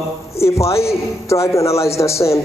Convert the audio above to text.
If I try to analyze the same